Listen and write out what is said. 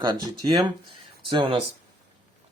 GTM. Це у нас.